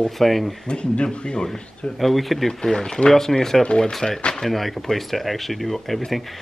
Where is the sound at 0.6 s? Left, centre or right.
Left.